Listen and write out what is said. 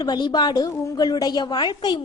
வழிபாடு உங்களுடைய வாழ்க்கை.